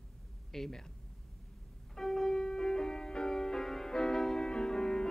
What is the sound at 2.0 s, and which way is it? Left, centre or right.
Music, centre.